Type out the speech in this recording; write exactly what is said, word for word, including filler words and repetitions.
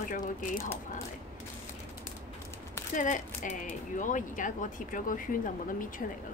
咗個幾何翻嚟。即係咧誒，如果我而家個貼咗個圈就冇得搣出嚟㗎啦。